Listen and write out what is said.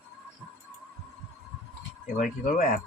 এবার কি করবো?